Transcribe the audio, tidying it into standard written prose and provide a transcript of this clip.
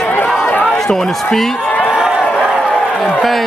Throwing his feet. And bang.